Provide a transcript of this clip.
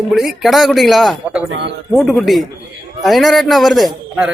புலி கெடா குட்டிங்களா? மூட்டு குட்டி. அது என்ன ரேட்னா வருது?